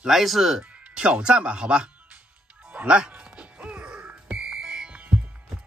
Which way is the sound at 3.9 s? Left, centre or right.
Right.